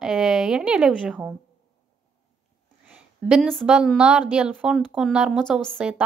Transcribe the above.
يعني على وجههم. بالنسبة للنار ديال الفرن تكون نار متوسطه.